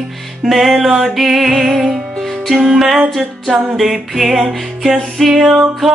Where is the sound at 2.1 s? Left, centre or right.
Centre.